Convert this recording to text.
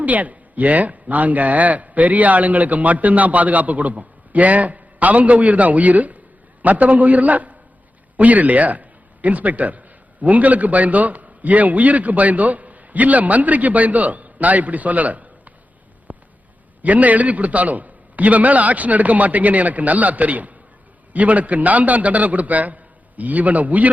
முடியாது. ஏன்? நாங்க பெரிய ஆளுங்களுக்கு மட்டும்தான் பாதுகாப்பு கொடுப்போம். ஏன்? அவங்க உயிர் தான் உயிர், மத்தவங்க உயிரெல்லாம் உயிர் இல்லையா? இன்ஸ்பெக்டர், உங்களுக்கு பயந்தோ, என் உயிருக்கு பயந்தோ, இல்ல மந்திரிக்கு பயந்தோ நான் இப்படி சொல்லல. என்ன எழுதி கொடுத்தாலும் இவன் மேல ஆக்ஷன் எடுக்க மாட்டீங்கன்னு எனக்கு நல்லா தெரியும். இவனுக்கு நான் தான் தண்டனை கொடுப்பேன். இவனை உயிர்.